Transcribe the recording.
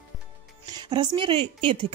Размеры этой